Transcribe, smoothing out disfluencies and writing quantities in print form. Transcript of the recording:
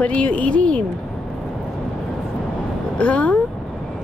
What are you eating? Huh?